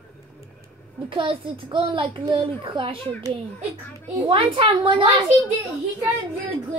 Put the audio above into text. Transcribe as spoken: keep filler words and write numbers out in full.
Because it's going like literally crash your game. It, it, One time when I Once he did, he tried to do a glitch.